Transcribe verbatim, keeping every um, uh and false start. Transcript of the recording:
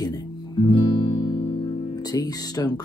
Beginning. Matisse Stone.